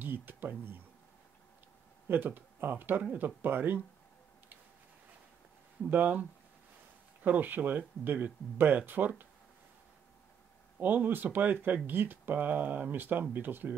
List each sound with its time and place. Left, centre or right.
0.0 s speech: right
2.0 s speech: right
5.9 s speech: right
7.2 s speech: right
10.8 s speech: right